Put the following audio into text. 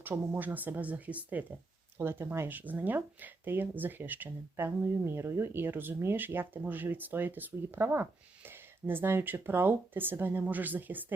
Чому можна себе захистити. Коли ти маєш знання, ти є захищеним певною мірою і розумієш, як ти можеш відстояти свої права. Не знаючи прав, ти себе не можеш захистити.